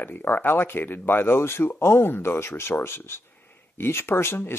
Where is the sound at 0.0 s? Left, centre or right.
Left.